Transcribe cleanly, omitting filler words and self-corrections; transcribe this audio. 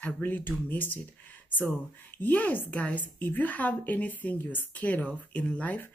I really do miss it. So yes, guys, if you have anything you're scared of in life,